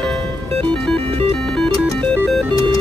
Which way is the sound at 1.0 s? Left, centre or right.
Centre.